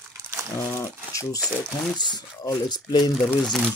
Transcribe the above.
2 seconds, I'll explain the reason.